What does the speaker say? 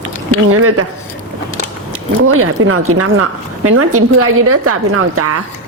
อย่างนี้เลยจ้ะ โอ้ยอยากให้พี่น้องกินน้ำเนาะแม่นว่ากินเพื่ออยู่เด้อจ้ะพี่น้องจ๋า